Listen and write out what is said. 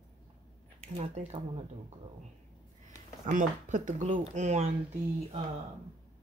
And I think I want to do glue. I'm going to put the glue on the